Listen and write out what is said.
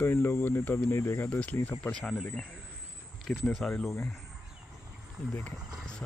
तो इन लोगों ने तो अभी नहीं देखा, तो इसलिए सब परेशान है। देखें कितने सारे लोग हैं, ये देखें।